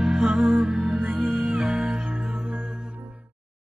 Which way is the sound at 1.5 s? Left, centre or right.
Right.